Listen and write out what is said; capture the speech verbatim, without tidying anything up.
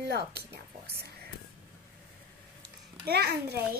Loki na włosach. Dla Andrei.